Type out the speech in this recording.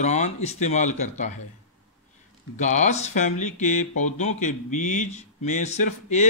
दौरान इस्तेमाल करता है। घास फैमिली के पौधों के बीज में सिर्फ।